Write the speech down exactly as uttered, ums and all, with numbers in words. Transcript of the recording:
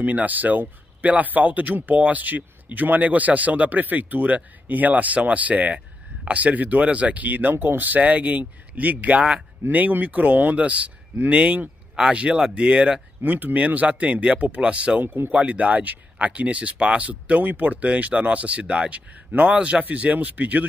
Iluminação pela falta de um poste e de uma negociação da prefeitura em relação à C E. As servidoras aqui não conseguem ligar nem o micro-ondas, nem a geladeira, muito menos atender a população com qualidade aqui nesse espaço tão importante da nossa cidade. Nós já fizemos pedido